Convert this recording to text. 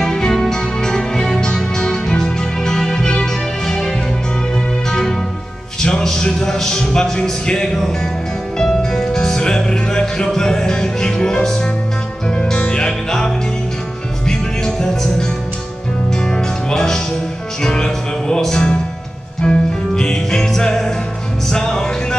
Wciąż czytasz Baczyńskiego, srebrne kropelki głosu, jak dawniej w bibliotece głaszczę czule twe włosy i widzę za oknami.